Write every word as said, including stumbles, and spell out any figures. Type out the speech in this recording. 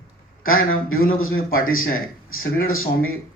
काय ना, भिवू नकोस, मी पाठीशी आहे. सगळीकडे स्वामी.